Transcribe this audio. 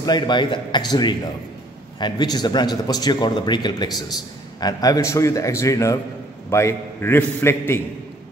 Supplied by the axillary nerve, and which is the branch of the posterior cord of the brachial plexus. And I will show you the axillary nerve by reflecting.